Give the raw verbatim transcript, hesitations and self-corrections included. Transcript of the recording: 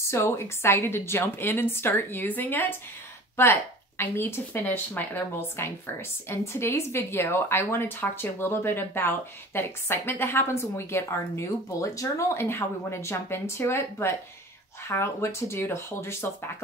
So excited to jump in and start using it, but I need to finish my other Moleskine first. In today's video, I want to talk to you a little bit about that excitement that happens when we get our new bullet journal and how we want to jump into it, but how what to do to hold yourself back.